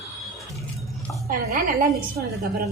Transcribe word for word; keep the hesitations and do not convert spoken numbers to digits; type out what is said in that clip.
பாருங்கள், நல்லா மிக்ஸ் பண்ணதுக்கப்புறம்.